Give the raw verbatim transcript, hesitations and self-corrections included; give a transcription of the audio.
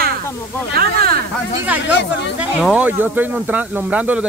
Diga yo por usted. No, yo estoy nombrando los de